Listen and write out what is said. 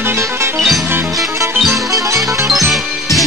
(no speech)